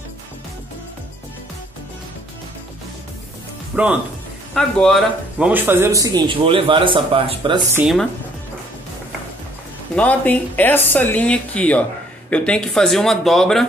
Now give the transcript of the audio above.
Pronto. Agora vamos fazer o seguinte, vou levar essa parte para cima. Notem essa linha aqui, ó. Eu tenho que fazer uma dobra.